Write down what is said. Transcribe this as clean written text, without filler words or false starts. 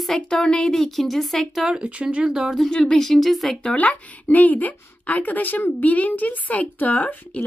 Sektör neydi? İkinci sektör, üçüncül, dördüncül, beşinci sektörler neydi? Arkadaşım birincil sektör ile